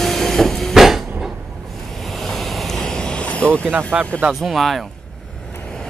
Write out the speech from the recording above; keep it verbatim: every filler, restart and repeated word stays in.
Estou aqui na fábrica da Zoomlion.